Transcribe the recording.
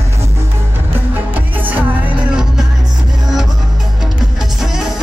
These high little nights.